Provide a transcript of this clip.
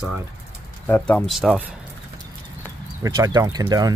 Side. That dumb stuff, which I don't condone.